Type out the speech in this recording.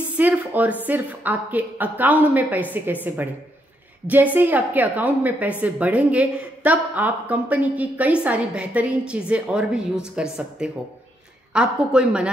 सिर्फ और सिर्फ आपके अकाउंट में पैसे कैसे बढ़े। जैसे ही आपके अकाउंट में पैसे बढ़ेंगे तब आप कंपनी की कई सारी बेहतरीन चीजें और भी यूज कर सकते हो। आपको कोई मना।